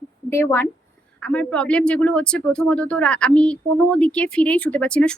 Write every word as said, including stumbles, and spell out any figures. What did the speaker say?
Day one আমার problem যেগুলো হচ্ছে, প্রথমত তো আমি কোনো দিকে ফিরেই শুতে পারছি না।